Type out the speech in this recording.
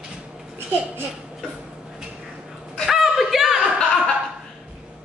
Oh my God!